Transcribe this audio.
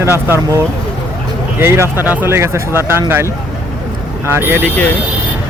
রাস্তার মোড়, এই রাস্তাটা চলে গেছে সোজা টাঙ্গাইল, আর এদিকে।